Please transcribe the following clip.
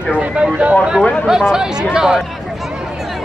Your own food or go into the marquee and buy.